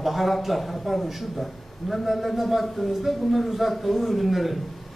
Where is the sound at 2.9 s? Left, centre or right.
Centre.